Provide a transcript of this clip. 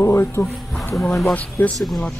8. Temos lá embaixo pêssego em latão.